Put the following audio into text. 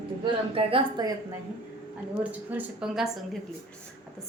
गरम काय घासता येत नाही आणि वरची फरशी पण घासून घेतली आता.